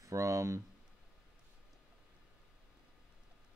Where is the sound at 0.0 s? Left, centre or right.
Right.